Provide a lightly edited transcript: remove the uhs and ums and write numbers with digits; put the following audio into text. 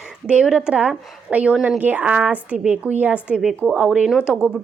ದೇವ್ರ ಹತ್ರ ಅಯ್ಯೋ ನನಗೆ ಆ ಆಸ್ತಿ ಬೇಕು, ಈ ಆಸ್ತಿ ಬೇಕು, ಅವರೇನೋ ತೊಗೊಬಿಟ್ರು.